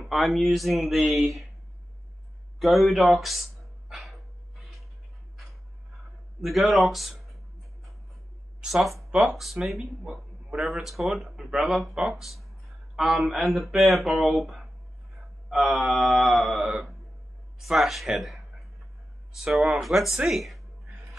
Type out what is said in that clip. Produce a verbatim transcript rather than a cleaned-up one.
I'm using the Godox, the Godox soft box, maybe, whatever it's called, umbrella box, um, and the bare bulb uh, flash head. So um, let's see.